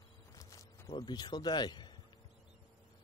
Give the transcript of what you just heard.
What a beautiful day.